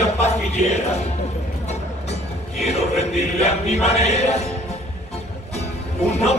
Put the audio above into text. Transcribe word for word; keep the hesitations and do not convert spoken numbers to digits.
Pajillera, quiero rendirle a mi manera un nombre.